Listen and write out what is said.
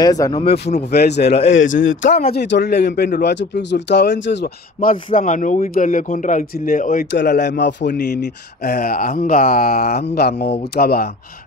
Eza noma efuna ukuvezelwa cha ngathi uyitholile impendulo, wathi uBig Zulu, cha wensizwa, mazihlangane ukuyicela le contract le oyicela la emafonini, angangoba ucabanga.